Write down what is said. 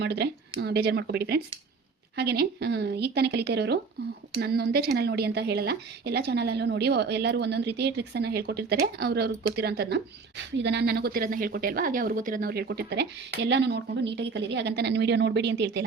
ಮಾಡಿದ್ರೆ ಬೇಜಾರು ಮಾಡ್ಕೋಬೇಡಿ ಫ್ರೆಂಡ್ಸ್. ಹಾಗೆಯೇ ಈಗ ತಾನೇ ಕಲಿತಾ ಇರೋರು ನನ್ನೊಂದೇ ಚಾನಲ್ ನೋಡಿ ಅಂತ ಹೇಳಲ್ಲ, ಎಲ್ಲ ಚಾನಲಲ್ಲೂ ನೋಡಿ. ಎಲ್ಲರೂ ಒಂದೊಂದು ರೀತಿ ಟ್ರಿಕ್ಸನ್ನು ಹೇಳ್ಕೊಟ್ಟಿರ್ತಾರೆ ಅವ್ರವ್ರಿಗೆ ಗೊತ್ತಿರೋಂಥದ್ದನ್ನ. ಈಗ ನಾನು ನನಗೆ ಗೊತ್ತಿರೋದನ್ನ ಹೇಳ್ಕೊಟ್ಟೆ ಅಲ್ವಾ, ಹಾಗೆ ಅವ್ರಿಗೆ ಗೊತ್ತಿರೋದನ್ನ ಅವ್ರು ಹೇಳ್ಕೊಟ್ಟಿರ್ತಾರೆ. ಎಲ್ಲನೂ ನೋಡಿಕೊಂಡು ನೀಟಾಗಿ ಕಲೀರಿ. ಹಾಗಂತ ನನ್ನ ವೀಡಿಯೋ ನೋಡಬೇಡಿ ಅಂತ ಹೇಳ್ತಾ ಇಲ್ಲ.